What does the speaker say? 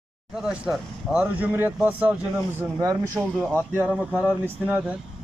Arkadaşlar, Ağrı Cumhuriyet Başsavcılığımızın vermiş olduğu adli arama kararını istinaden.